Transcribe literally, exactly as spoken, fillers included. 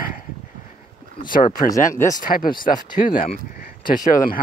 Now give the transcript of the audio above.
sort of present this type of stuff to them to show them how.